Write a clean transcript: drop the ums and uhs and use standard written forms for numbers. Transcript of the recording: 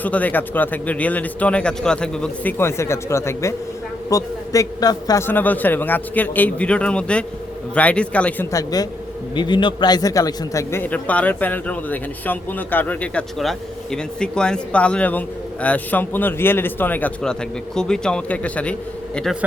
সুতা দিয়ে কাজ করা থাকবে, রিয়েল স্টোনের কাজ করা থাকবে এবং সিকোয়েন্সের কাজ করা থাকবে। প্রত্যেকটা ফ্যাশনেবল শাড়ি এবং আজকের এই ভিডিওটার মধ্যে ভ্যারাইটিস কালেকশন থাকবে, বিভিন্ন প্রাইসের কালেকশন থাকবে। এটার পাড়ের প্যানেলটার মধ্যে দেখেন সম্পূর্ণ কাটওয়ার্কের কাজ করা, ইভেন সিকোয়েন্স পার্লের এবং সম্পূর্ণ রিয়েল স্টোনের কাজ করা থাকবে। খুবই চমৎকার একটা শাড়ি। এটার।